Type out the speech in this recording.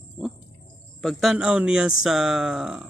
Oh? Pagtan-aw niya sa